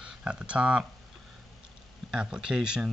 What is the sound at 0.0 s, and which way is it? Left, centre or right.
Speech, centre.